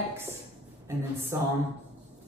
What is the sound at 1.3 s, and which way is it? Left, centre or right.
Speech, centre.